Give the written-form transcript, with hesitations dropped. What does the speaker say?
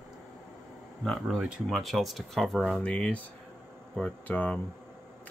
Not really too much else to cover on these, but.